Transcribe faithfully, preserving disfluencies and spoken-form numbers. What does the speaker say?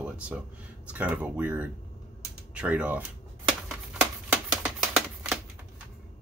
So it's kind of a weird trade-off.